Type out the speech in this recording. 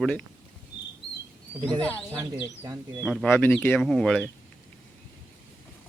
પડે. શાંતિ રાખ, શાંતિ રાખ. મારા ભાભીની કે એમ શું વળે?